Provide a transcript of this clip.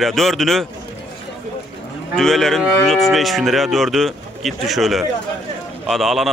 Dördünü düvelerin 135 bin liraya dördü gitti şöyle. Hadi alana.